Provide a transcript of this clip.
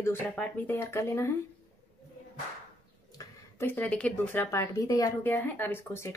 दूसरा पार्ट भी तैयार कर लेना है। तो इस तरह देखिए दूसरा पार्ट भी तैयार हो गया है। अब इसको सेट।